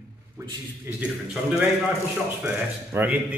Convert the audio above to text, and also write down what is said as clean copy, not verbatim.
Which is different. So I'm doing 8 rifle shots first. Right.